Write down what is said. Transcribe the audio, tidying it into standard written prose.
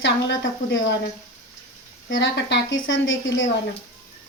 चांगलं तपू देवानं. जरा का टाकीसन देखील लेवानं.